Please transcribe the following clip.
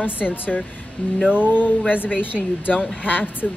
Center. No reservation. You don't have to.